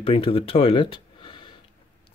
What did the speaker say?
Been to the toilet.